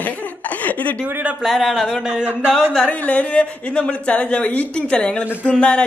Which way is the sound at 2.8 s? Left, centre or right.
Left.